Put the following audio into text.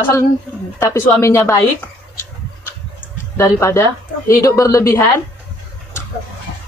Tapi suaminya baik daripada hidup berlebihan.